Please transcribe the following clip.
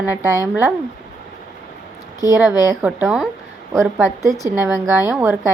டைமில் கீரை வேகட்டும். ஒரு 10 சின்ன வெங்காயம், ஒரு.